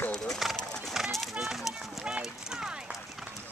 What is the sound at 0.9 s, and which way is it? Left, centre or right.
Run, centre.